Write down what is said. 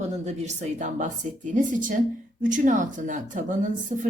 Tabanında bir sayıdan bahsettiğiniz için 3'ün altına tabanın 0.